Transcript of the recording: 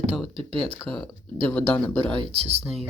Та от піпетка, де вода набирається з нею.